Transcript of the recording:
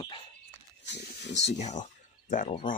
You can see how that'll rot.